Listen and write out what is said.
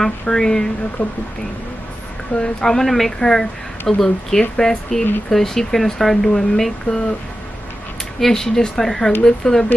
My friend a couple things because I want to make her a little gift basket because she finna start doing makeup and she just started her lip filler.